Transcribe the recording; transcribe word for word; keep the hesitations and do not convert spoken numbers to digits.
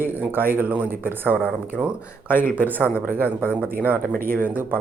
காய்கள்லாம் கொஞ்சம் பெருசாக வர ஆரம்பிக்கிறோம். காய்கள் பெருசாக வந்த பிறகு அது பார்த்திங்கன்னா ஆட்டோமேட்டிக்காகவே வந்து பழம்.